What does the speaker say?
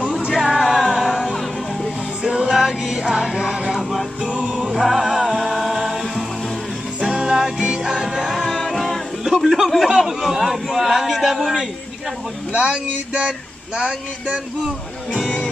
Hujan, selagi ada rahmat Tuhan, selagi ada. Belum, belum, belum. Langit dan bumi. Langit dan bumi.